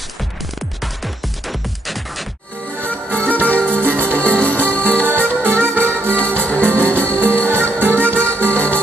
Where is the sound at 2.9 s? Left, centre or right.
Left.